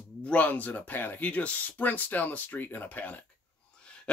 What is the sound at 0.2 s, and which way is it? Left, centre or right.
Speech, left.